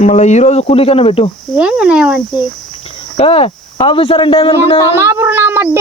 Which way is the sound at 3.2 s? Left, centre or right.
Left.